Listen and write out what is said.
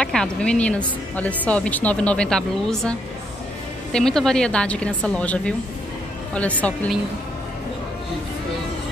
Atacado, viu, meninas? Olha só, R$ 29,90 a blusa. Tem muita variedade aqui nessa loja, viu? Olha só que lindo.